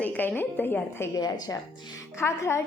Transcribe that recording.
શેકાઈને તૈયાર થઈ ગયા છે. ખાખરા.